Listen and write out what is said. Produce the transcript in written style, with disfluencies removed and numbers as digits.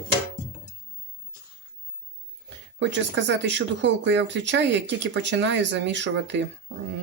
Хочу сказати, що духовку я включаю, як тільки починаю замішувати.